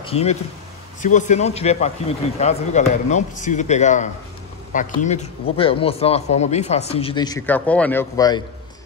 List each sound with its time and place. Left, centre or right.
0.0 s speech: centre